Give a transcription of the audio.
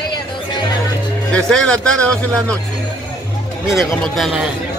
De 6 de la tarde a 12 de la noche. Mire cómo están las...